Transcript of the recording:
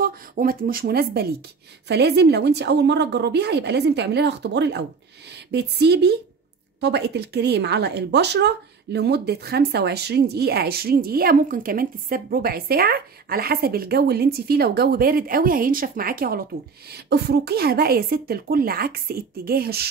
ومش مناسبة ليكي، فلازم لو انت أول مرة تجربيها يبقى لازم تعملي لها اختبار الأول. بتسيبي طبقه الكريم على البشرة لمدة 25 دقيقة، 20 دقيقة، ممكن كمان تتساب ربع ساعة على حسب الجو اللي انت فيه. لو جو بارد قوي هينشف معاكي على طول. افركيها بقى يا ست الكل عكس اتجاه.